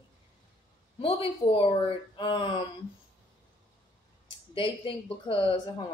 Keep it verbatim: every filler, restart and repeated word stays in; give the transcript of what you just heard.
Moving forward, um, they think because, hold on.